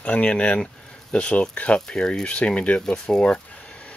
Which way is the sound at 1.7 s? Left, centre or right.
Centre.